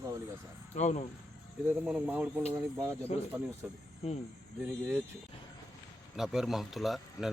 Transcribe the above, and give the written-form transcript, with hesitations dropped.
కావాలి కదా సార్. అవునవును. ఇదైతే మనకు మామిడి పండ్లు కానీ బాగా జబర్దస్త్ పని వస్తుంది. దీనికి వేయచ్చు. నా పేరు మహమతుల్లా. నేను.